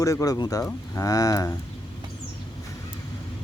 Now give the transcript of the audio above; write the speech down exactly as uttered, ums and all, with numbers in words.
করে করে গুঁতাও। হ্যাঁ।